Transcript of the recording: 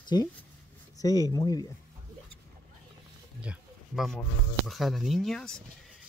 ¿Sí? Sí, muy bien. Ya, vamos a bajar las niñas.